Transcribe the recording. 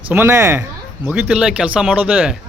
ಸುಮ್ಮನೆ ಮುಗಿತಿಲ್ಲ ಕೆಲಸ ಮಾಡೋದು.